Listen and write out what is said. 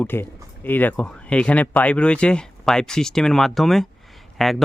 উঠে। এই দেখো, এইখানে পাইপ রয়েছে, পাইপ সিস্টেমের মাধ্যমে একদম।